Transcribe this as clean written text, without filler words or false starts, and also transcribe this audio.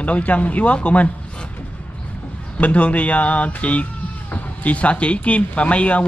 Đôi chân yếu ớt của mình. Bình thường thì chị xỏ chỉ kim và may.